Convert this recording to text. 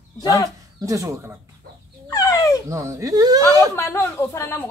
Jɔn? N tɛ se o kalan. Non. O tuma n'o o fana na mɔgɔ.